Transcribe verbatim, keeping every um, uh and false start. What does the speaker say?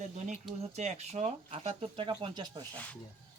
দৈনিক রোজ হচ্ছে একশো আটাত্তর টাকা পঞ্চাশ পয়সা।